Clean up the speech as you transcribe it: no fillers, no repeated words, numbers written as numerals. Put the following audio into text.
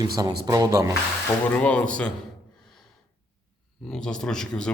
Тим самим з проводами. Повиривали все. Ну, застройщики взяли.